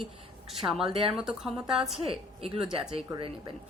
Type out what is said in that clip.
সামাল দেওয়ার মতো ক্ষমতা আছে, এগুলো যাচাই করে নেবেন।